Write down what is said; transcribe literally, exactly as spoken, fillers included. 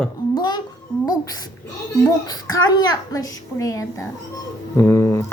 Bu boks, bokskan yapmış buraya da. Hmm.